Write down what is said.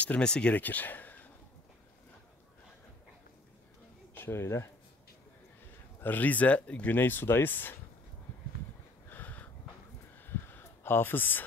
Gerekir. Şöyle. Rize Güneysu'dayız. Hafız.